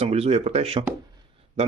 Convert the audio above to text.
Символізує про те, що